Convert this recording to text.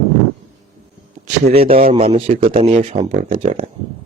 ছেড়ে দেওয়ার মানসিকতা নিয়ে সম্পর্কে জড়ান।